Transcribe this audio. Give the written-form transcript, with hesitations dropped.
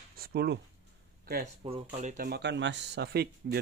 10. Oke, 10 kali tembakan Mas Safik di